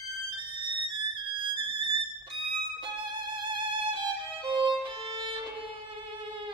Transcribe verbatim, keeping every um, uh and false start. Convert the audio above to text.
(no speech)